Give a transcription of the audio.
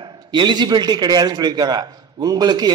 Eligibility கிடையாதுன்னு சொல்லியிருக்காங்க. உங்களுக்கு.